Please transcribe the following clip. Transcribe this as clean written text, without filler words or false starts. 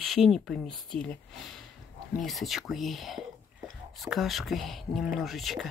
Вообще не поместили. Мисочку ей с кашкой немножечко.